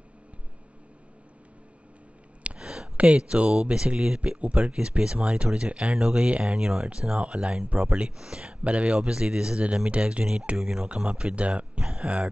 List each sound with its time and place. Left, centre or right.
2.6 s a sound: centre
3.0 s speech: right
4.2 s speech: right
5.9 s speech: centre
9.8 s speech: right
10.6 s speech: centre; by 11.8 s right
11.8 s speech: centre